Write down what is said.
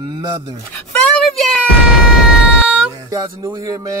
Another food review. Yeah. You guys are new here, man.